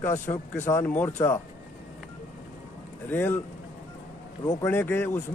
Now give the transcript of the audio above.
का संयुक्त किसान मोर्चा रेल रोकने के उस।